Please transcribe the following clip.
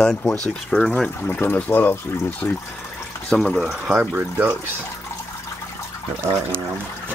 9.6 Fahrenheit. I'm going to turn this light off so you can see some of the hybrid ducts that I am.